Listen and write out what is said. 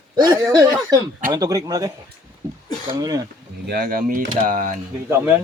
Ayaw pa. Akin to, Greek, malaki. Kami yan. May gagamitan. Kita mo yan.